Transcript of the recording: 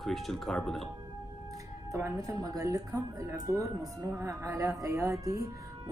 Christian Carbonell. طبعا مثل ما قال لكم العطور مصنوعة على أيادي.